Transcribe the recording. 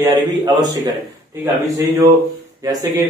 तैयारी भी अवश्य करें, ठीक है। अभी से ही जो जैसे कि।